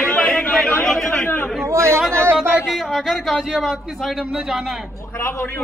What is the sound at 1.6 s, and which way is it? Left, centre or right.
Speech, right.